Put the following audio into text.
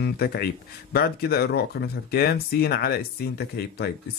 تكعيب. بعد كده الراء قيمتها بكام؟ س على السين تكعيب. طيب.